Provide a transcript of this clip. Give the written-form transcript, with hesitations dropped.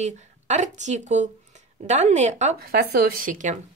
Артикул. Данные об фасовщике.